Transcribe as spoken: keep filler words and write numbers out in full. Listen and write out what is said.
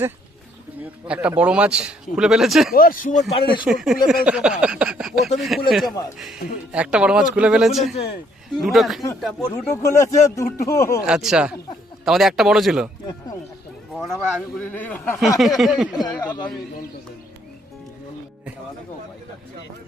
একটা বড় মাছ খুলে ফেলেছে। ওর সুমন পারে, সুমন খুলে ফেলছে মাছ, প্রথমেই খুলেছে মাছ। একটা বড় মাছ খুলে ফেলেছে, দুটো। দুটো খুলেছে, দুটো। আচ্ছা, তার মধ্যে একটা বড় ছিল। আমি।